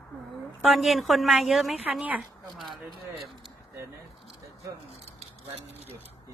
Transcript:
ตอนเย็นคนมาเยอะไหมคะเนี่ย ก็มาเรื่อยๆ แต่ในช่วงวันหยุด